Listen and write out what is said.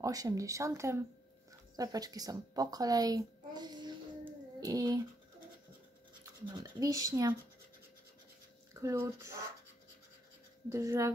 80. Zdrapeczki są po kolei. I mamy wiśnie, klucz, drzewo.